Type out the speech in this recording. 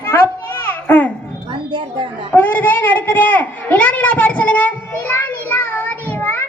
குளிருதே நடுக்குதே. நிலா நிலா பாடி சொல்லுங்க. நிலா நிலா ஓடி வா.